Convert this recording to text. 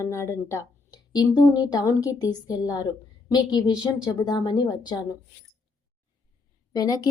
అన్నాడంట. ఇందూని టౌన్కి తీసుకెళ్లారు. మీకీ విషయం చెబుదామని వచ్చాను. వెనక్కి.